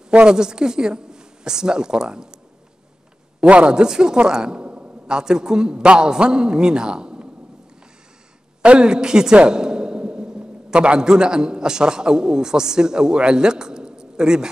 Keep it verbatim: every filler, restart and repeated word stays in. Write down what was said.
وردت كثيرة أسماء القرآن، وردت في القرآن، أعطي لكم بعضا منها. الكتاب، طبعا دون أن أشرح أو أفصل أو أعلق، ربح.